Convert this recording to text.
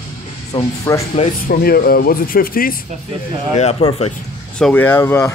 Some fresh plates from here. Was it 50s? Yeah, perfect. So we have.